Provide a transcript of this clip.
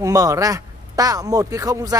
Mở ra tạo một cái không gian.